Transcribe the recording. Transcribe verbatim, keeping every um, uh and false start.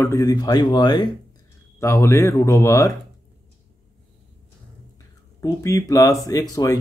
যদি ফাইভ হয় তাহলে root over two P plus X Y.